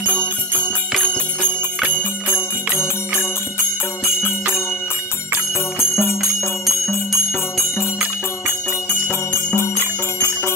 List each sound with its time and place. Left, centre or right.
0.0 s jingle bell: right
5.8 s jingle bell: left